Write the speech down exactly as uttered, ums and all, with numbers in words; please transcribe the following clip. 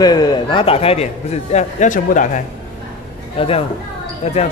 对对对，然后打开一点，不是要要全部打开，要这样，要这样。